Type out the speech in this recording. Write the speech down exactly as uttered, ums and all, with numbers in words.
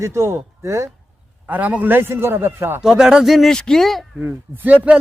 দিত। আর আমাকে লাইসেন্স করা ব্যবসা। তবে একটা জিনিস কি, যে।